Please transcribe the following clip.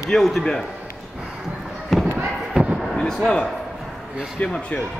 Где у тебя? Велислава? Я с кем общаюсь?